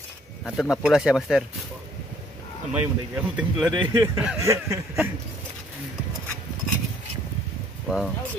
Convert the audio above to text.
Antod mapula siya, master. Amay mo na yung timpla day. Wow.